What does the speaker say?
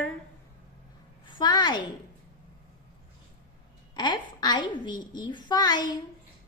5. F-I-V-E 5.